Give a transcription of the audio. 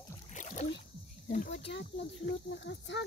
Uy, Ujat, nagsulot na kasag.